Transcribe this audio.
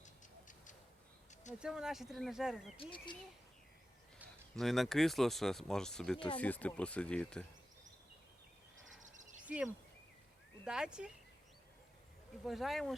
На цьому наші тренажери закінчені. Ну і на крісло ще можеш собі то Ні, не сісти хочу. посидіти. Всім удачі і бажаємо.